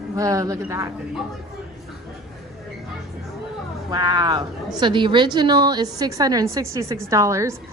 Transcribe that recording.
Whoa, look at that. Wow. So the original is $666.